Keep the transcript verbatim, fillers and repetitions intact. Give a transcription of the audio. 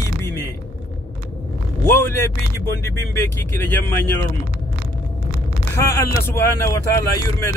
Aybine wowle piiji bondi bimbe kikiɗe jamma e ñalorma ha Allah subhanahu wa taala yurmede.